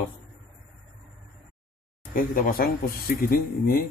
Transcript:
Oke, kita pasang posisi gini, ini.